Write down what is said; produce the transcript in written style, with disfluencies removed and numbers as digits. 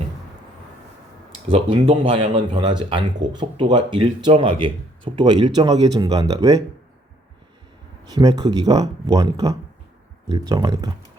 그래서 운동 방향은 변하지 않고 속도가 일정하게 증가한다. 왜? 힘의 크기가 뭐하니까? 일정하니까.